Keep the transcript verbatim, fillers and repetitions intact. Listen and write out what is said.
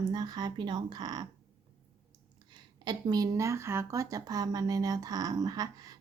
นะคะพี่น้องค่ะ แอดมินนะคะก็จะพามาในแนวทางนะคะ